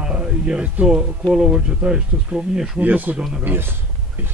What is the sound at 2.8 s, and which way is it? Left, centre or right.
Speech, right.